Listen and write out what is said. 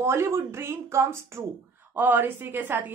Bollywood dream comes true. और इसी के साथ।